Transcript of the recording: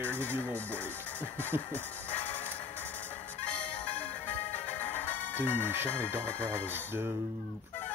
Give you a little break. Dude, Shiny Darkrai was dope.